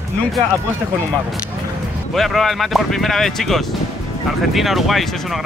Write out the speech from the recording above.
Nunca apuestes con un mago. Voy a probar el mate por primera vez, chicos. Argentina, Uruguay, sois unos